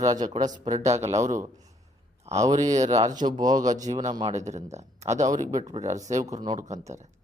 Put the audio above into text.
ರಾಜ್ಯ ಕೂಡ ಸ್ಪ್ರೆಡ್ ಆಗಲ್ಲ. ಅವರು ಅವರಿಗೆ ರಾಜ್ಯಭೋಗ ಜೀವನ ಮಾಡೋದ್ರಿಂದ ಅದು ಅವ್ರಿಗೆ ಬಿಟ್ಬಿಟ್ರೆ ಅವ್ರ ಸೇವಕರು ನೋಡ್ಕೊತಾರೆ.